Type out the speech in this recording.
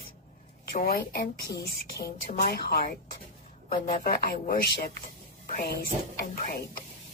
Joy and peace came to my heart whenever I worshipped, praised, and prayed.